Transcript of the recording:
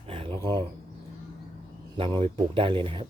แล้วก็ นำมาไปปลูกได้เลยนะครับ